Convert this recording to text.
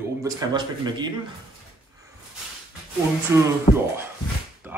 Hier oben wird es kein Waschbecken mehr geben. Und ja, da.